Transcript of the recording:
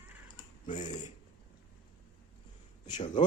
Dışarıda.